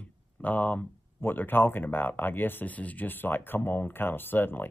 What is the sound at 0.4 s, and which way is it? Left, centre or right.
Speech, left.